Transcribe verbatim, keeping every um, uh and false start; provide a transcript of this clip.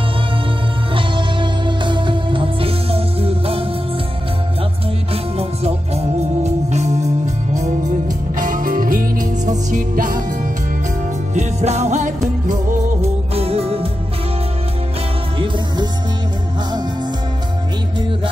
Had ik nooit verwacht dat me dit nog zou overkomen. Ineens was je daar, de vrouw uit mijn dromen. Je brengt rust in mijn hart, geeft me.